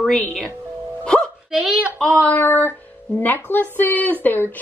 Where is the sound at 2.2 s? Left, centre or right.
Left.